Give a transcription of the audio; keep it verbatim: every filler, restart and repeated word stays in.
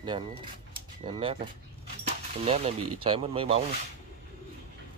Đèn nhé, đèn led này, đèn led này bị cháy mất mấy bóng này.